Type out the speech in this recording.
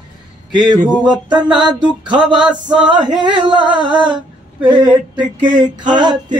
केहू अतना दुखवा सहेला पेट के खातिर।